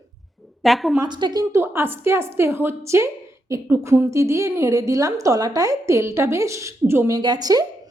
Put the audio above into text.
দেখো মাছটা কিন্তু আস্তে আস্তে হচ্ছে, একটু খুন্তি দিয়ে নেড়ে দিলাম, তলাটায় তেলটা বেশ জমে গেছে।